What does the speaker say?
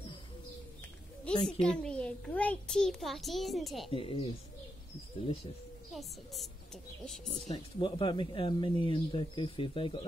This is going to be a great tea party, isn't it? It is. It's delicious. Yes, it's delicious. What's next? What about Minnie and Goofy? Have they got